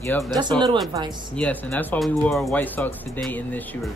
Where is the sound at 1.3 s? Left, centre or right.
Centre.